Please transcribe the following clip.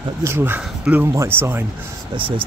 That little blue and white sign that says